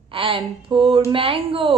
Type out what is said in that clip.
M for mango.